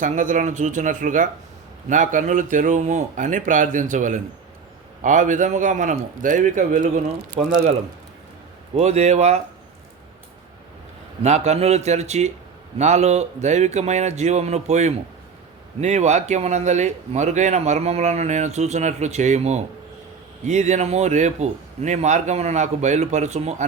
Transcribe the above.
సంగతులను చూచినట్లుగా నా కన్నులు తెరువుము అని ప్రార్థించవలెను. ఆ విధముగా మనము దైవిక వెలుగును పొందగలము. ఓ దేవా, నా కన్నులు తెరిచి నాలో దైవికమైన జీవమును పోయుము. నీ వాక్యమునందలి మరుగైన మర్మములను నేను చూచినట్లు చేయుము. ఈ దినము రేపు నీ మార్గమును నాకు బయలుపరచుము.